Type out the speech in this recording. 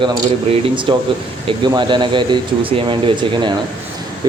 നമുക്കൊരു breeding stock egg മാറ്റാനൊക്കെ ആയിട്ട് choose ചെയ്യാൻ വേണ്ടി വെച്ചേക്കുന്നതാണ്.